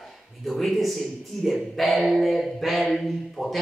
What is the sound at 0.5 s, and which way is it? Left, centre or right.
Speech, centre.